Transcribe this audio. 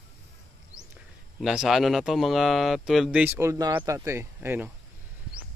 Nasa ano na to, mga 12 days old na ata to eh. Ayun oh.